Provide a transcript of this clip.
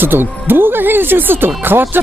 ちょっと動画編集ソフトが変わっちゃ。